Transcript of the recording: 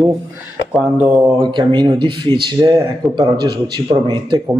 Quando il cammino è difficile, ecco, però Gesù ci promette, come